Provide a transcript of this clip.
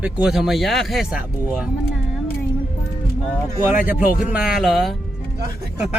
ไปกลัวทำไมยากแค่สระบัว มันน้ำไงมันกว้าง อ๋อ กลัวอะไรจะโผล่ขึ้นมาเหรอ ใช่